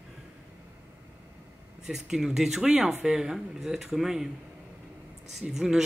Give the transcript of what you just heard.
C'est ce qui nous détruit en fait, hein, les êtres humains. Si vous ne